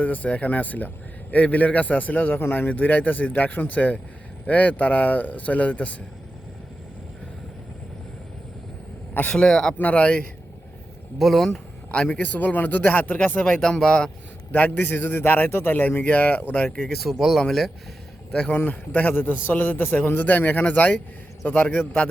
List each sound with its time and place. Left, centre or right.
0.0 s speech: left
9.3 s speech: centre
9.7 s speech: left
11.2 s speech: centre
11.9 s speech: left
13.7 s speech: centre
14.5 s a man's voice: left
17.0 s speech: centre
18.5 s a man's voice: left